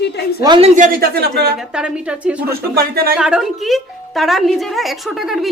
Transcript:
Warning দিয়ে দিতেছেন আপনারা। তারা মিটার চেঞ্জ পুরুষ লোক বাড়িতে নাই। কারণ কি, তারা নিজেরা 100 টাকার বিল।